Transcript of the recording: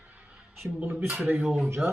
Şimdi bunu bir süre yoğuracağız.